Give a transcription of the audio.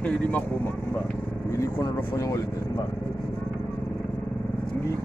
I di ma ko ma. O ye ni kɔnɔ dɔ fɔɲɔgɔn le tɛ. N di.